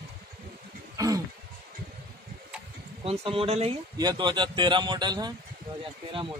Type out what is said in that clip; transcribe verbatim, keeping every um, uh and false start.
कौन सा मॉडल है ये? यह दो हज़ार तेरह मॉडल है। दो हज़ार तेरह मॉडल।